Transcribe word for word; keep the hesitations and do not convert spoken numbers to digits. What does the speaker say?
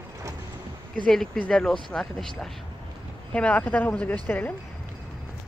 Güzellik bizlerle olsun arkadaşlar. Hemen arka tarafımızı gösterelim.